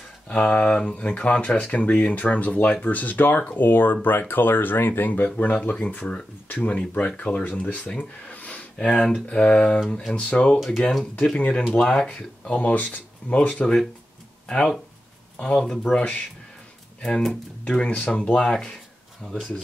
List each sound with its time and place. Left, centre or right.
0.3 s speech: left
5.3 s speech: left
8.3 s a sound: left
8.8 s speech: centre
15.3 s speech: centre
17.0 s speech: centre
17.3 s speech: left